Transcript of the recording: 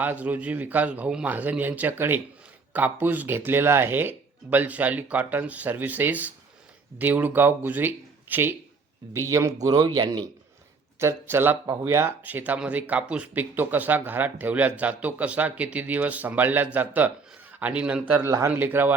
आज रोजी विकास भाऊ महाजन यांच्याकडे कापूस घेतलेला आहे. बलशाली cotton services, Deulgaon गुजरीचे BM Gurav यांनी. तर चला पाहूया, शेतामध्ये कापूस पिकतो कसा, घरात ठेवल्या जातो कसा, किती दिवस सांभाळल्या जातं आणि नंतर लहान लेकरावा.